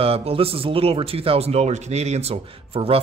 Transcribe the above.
Well, this is a little over $2,000 Canadian, so for rough